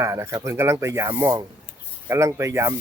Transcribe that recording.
นะครับ เพิ่นกำลังไปยามมอง กำลังไปยาม